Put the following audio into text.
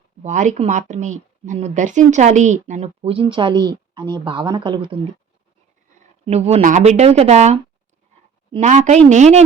వారికి మాత్రమే నన్ను దర్శించాలి, నన్ను పూజించాలి అనే భావన కలుగుతుంది. నువ్వు నా బిడ్డవి కదా, నాకై నేనే.